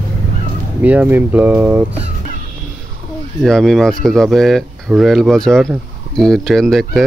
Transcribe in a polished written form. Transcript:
Yamim blogs. Yamim আজকে যাবে rail বাজার ট্রেন দেখতে।